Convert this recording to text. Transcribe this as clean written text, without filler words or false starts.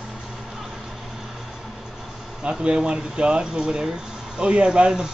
Not the way I wanted to dodge, but whatever. Oh yeah, right in the